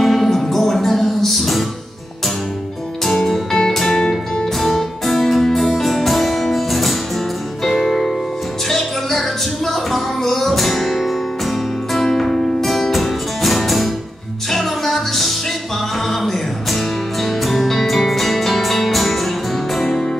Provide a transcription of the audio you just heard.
I'm going down slow. Take a letter to my mama. Tell her about the shape I'm in.